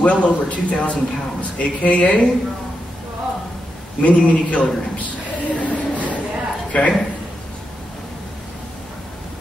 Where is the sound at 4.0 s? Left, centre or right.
Left.